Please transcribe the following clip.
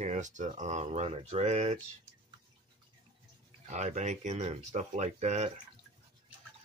Chance to run a dredge, high banking and stuff like that.